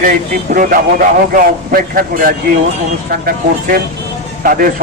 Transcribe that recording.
এই তীব্র দাবদাহকে অপেক্ষা করে আজকে এই অনুষ্ঠানটা করছেন, তাদের।